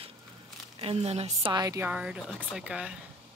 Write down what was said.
And then a side yard. It looks like a